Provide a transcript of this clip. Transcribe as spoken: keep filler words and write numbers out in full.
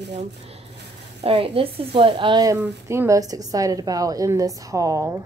Alright, this is what I am the most excited about in this haul.